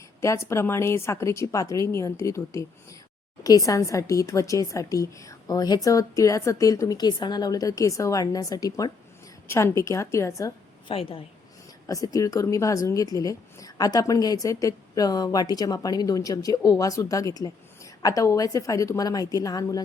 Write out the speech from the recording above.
त्याचप्रमाणे साखरेची पातळी नियंत्रित होते. केसांसाठी, त्वचेसाठी ह्याचं तिळाचं तेल तुम्ही केसांना लावलं तर केस वाढण्यासाठी पण छानपैकी हा तिळाचा फायदा आहे. असे तीळ करून मी भाजून घेतलेले. आता आपण घ्यायचं आहे ते वाटीच्या मापाने मी 2 चमचे ओवासुद्धा घेतला आहे. आता ओव्याचे फायदे तुम्हाला माहिती आहे, लहान मुलांना.